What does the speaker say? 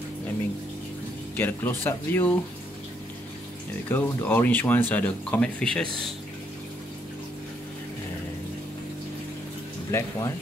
Let me get a close-up view. There we go. The orange ones are the comet fishes, and black one.